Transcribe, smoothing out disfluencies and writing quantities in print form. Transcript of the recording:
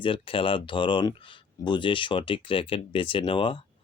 নিজের খেলার ধরন বুঝে সঠিক র্যাকেট বেছে নেওয়া।